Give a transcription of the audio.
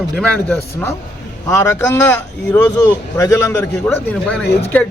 Demand చేస్తున్నాం. ఆ రకంగా ఈరోజు ప్రజలందరికీ కూడా దీనిపైన ఎడ్యుకేట్.